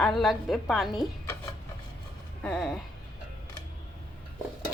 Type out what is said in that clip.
আর লাগবে পানি। হ্যাঁ।